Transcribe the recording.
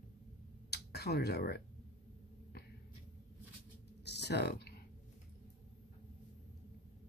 Colors over it. So.